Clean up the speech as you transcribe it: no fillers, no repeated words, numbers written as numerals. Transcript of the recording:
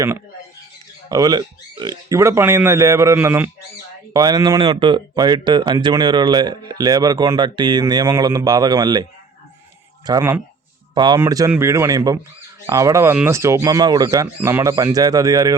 അതുപോലെ ഇവിടെ പണിയുന്ന ലേബറിൽ നിന്നും 11 മണി തൊട്ട് വൈകിട്ട് 5 മണി വരെയുള്ള ലേബർ കോൺട്രാക്ട് ഈ നിയമങ്ങളൊന്നും ബാധകമല്ലേ? കാരണം പാവം പിടിച്ചവൻ വീട് പണിയുമ്പം അവിടെ വന്ന് സ്റ്റോപ്പ് മെമ്മോ കൊടുക്കാൻ നമ്മുടെ പഞ്ചായത്ത് അധികാരികൾ.